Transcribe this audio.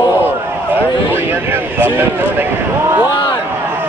Three engines up and burning. 1.